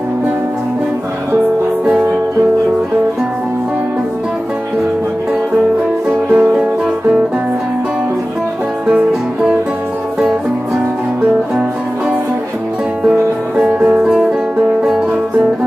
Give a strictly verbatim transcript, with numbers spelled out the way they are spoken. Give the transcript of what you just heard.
(no speech)